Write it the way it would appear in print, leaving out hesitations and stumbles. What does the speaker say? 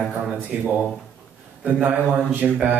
On the table. The nylon gym bag.